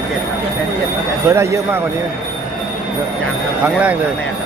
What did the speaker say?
7 ครับ 170,000 เคยได้เยอะมากกว่านี้ไหม ยังครับ ครั้งแรกเลย ครั้งแรกครับ